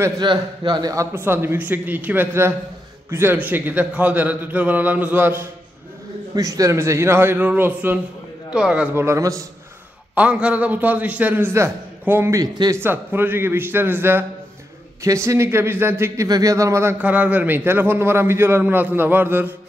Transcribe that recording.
Metre, yani 60 santim yüksekliği 2 metre. Güzel bir şekilde kalder radyatör vanalarımız var. Müşterimize yine hayırlı uğurlu olsun. Doğalgaz borularımız. Ankara'da bu tarz işlerinizde kombi, tesisat, proje gibi işlerinizde kesinlikle bizden teklif ve fiyat almadan karar vermeyin. Telefon numaram videolarımın altında vardır.